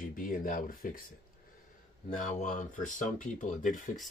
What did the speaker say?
and that would fix it. Now, for some people, it did fix